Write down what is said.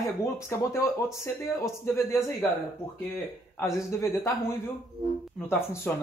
Regula, por isso que é bom ter outros CD, outros DVDs aí, galera, porque às vezes o DVD tá ruim, viu? Não tá funcionando.